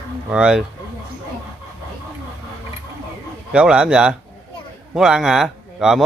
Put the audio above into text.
Rồi. Gấu làm gì vậy? Muốn ăn hả? Rồi.